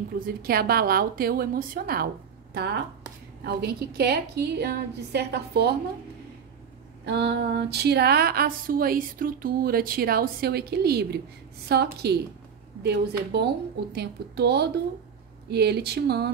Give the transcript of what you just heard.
Inclusive quer abalar o teu emocional, tá? Alguém que quer aqui, de certa forma, tirar a sua estrutura, tirar o seu equilíbrio. Só que Deus é bom o tempo todo e ele te manda.